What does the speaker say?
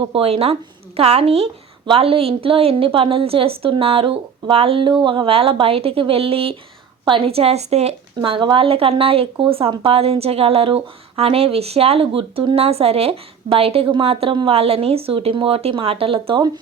పోయినా కానీ వాళ్ళు ఇంట్లో ఎన్ని పనులు చేస్తున్నారు, వాళ్ళు ఒకవేళ బయటికి వెళ్ళి పని చేస్తే మగవాళ్ళ కన్నా ఎక్కువ సంపాదించగలరు అనే విషయాలు గుర్తున్నా సరే బయటకు మాత్రం వాళ్ళని సూటిపోటి మాటలతో.